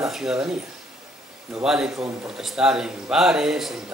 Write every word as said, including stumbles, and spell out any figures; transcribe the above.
La ciudadanía. No vale con protestar en bares, en